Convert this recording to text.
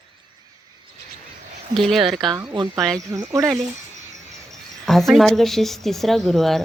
गेले का ऊन पाळ्या घेऊन उडाले. आज मार्गशीर्ष तिसरा गुरुवार.